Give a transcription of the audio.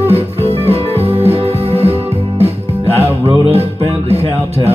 I rode up into Cowtown.